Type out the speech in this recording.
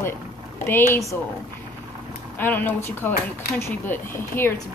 It basil. I don't know what you call it in the country, but here it's